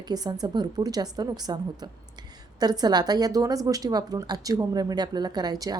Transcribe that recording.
केसांचं भरपूर जास्त नुकसान होतं. तर चला आता या दोनच गोष्टी वापरून आजची होम रेमेडी आपल्याला करायची आहे.